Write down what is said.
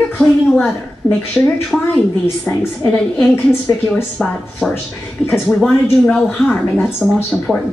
You're cleaning leather, make sure you're trying these things in an inconspicuous spot first, because we want to do no harm, and that's the most important.